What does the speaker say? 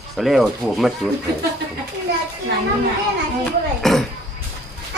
ก็เลยเอาธูปมาจุดให้